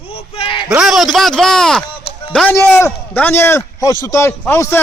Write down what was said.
Brawo, 2-2! Daniel! Daniel, chodź tutaj. Ausen!